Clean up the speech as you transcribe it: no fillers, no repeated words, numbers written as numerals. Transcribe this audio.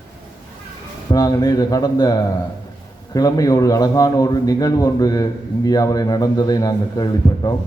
இப்போ நாங்கள் நேற்று கடந்த கிழமை ஒரு அழகான ஒரு நிகழ்வு ஒன்று இந்தியாவில் நடந்ததை நாங்கள் கேள்விப்பட்டோம்.